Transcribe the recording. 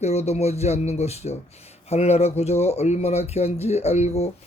넘어지지 않는 것이죠. 하늘나라 구조가 얼마나 귀한지 알고.